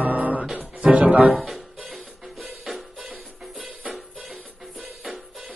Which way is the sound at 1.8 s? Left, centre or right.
Centre.